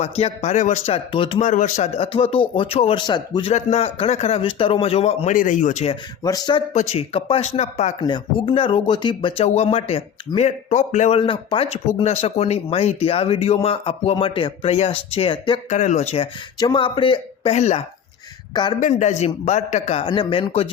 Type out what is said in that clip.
ક્યાંક ભારે વરસાદ, ધોધમાર વરસાદ અથવા તો ઓછો વરસાદ ગુજરાતના ઘણા ખરા વિસ્તારોમાં જોવા મળી રહ્યો છે. વરસાદ પછી કપાસના પાકને ફૂગના રોગોથી બચાવવા માટે મેં ટોપ લેવલના 5 ફૂગનાશકોની માહિતી આ વિડીયોમાં આપવા માટે પ્રયાસ છે તે કરેલો છે. જેમાં આપણે પહેલાં કાર્બેન્ડાઝિમ 12% અને મેન્કોજેબ.